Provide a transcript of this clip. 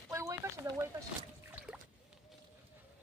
ওই পাশে যাও, ওই পাশে।